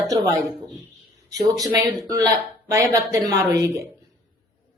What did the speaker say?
ശത്രുവായിരിക്കും, സൂക്ഷ്മതയുള്ള ഭയഭക്തന്മാർ ഒഴികെ.